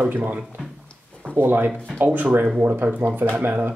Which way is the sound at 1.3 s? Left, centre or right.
Right.